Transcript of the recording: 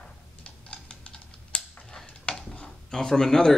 Now from another